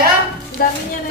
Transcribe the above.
Ang dami niya na.